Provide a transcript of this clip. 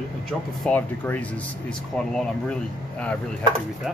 A drop of 5 degrees is quite a lot. I'm really, really happy with that.